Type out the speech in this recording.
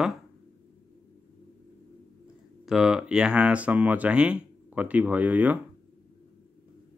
त यहाँसम्म चाहिँ कति भयो यो?